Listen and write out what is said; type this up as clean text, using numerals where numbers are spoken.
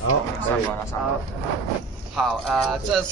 好，上了，上了。好，这。